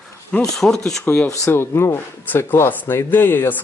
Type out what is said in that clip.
Ну, з форточкою я все одно, це класна ідея. Я